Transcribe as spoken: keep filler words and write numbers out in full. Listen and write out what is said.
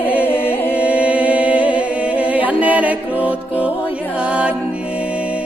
Janele krotko jagne.